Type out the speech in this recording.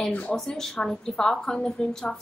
Auch sonst habe ich privat Freundschaft.